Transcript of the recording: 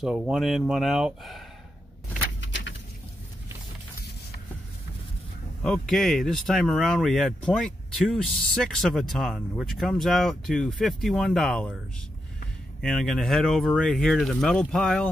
So one in, one out. Okay, this time around we had 0.26 of a ton, which comes out to $51. And I'm going to head over right here to the metal pile.